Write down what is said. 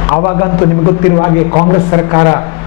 ಆವಾಗಂತೂ ನಿಮಗೆ ಗೊತ್ತಿರುವ ಹಾಗೆ ಕಾಂಗ್ರೆಸ್ ಸರ್ಕಾರ.